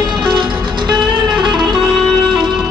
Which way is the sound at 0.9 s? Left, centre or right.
Centre.